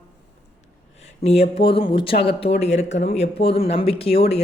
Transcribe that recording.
நீ எப்போதும் உற்சாகத்தோடு இருக்கணும், எப்போதும் நம்பிக்கையோடு.